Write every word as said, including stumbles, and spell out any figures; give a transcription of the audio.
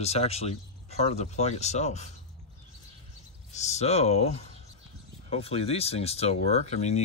It's actually part of the plug itself. So hopefully these things still work. I mean, you